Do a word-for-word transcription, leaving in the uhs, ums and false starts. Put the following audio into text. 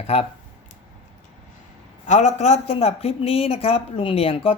ครับ เอาละครับสำหรับคลิปนี้นะครับ ลุงเนียงก็